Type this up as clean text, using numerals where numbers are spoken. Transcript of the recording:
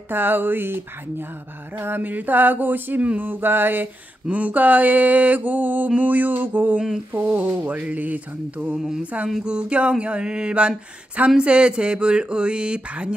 타의 반야바라밀다고 신무가에 무가에 고무유공포 원리전도몽상구경열반 삼세제불의.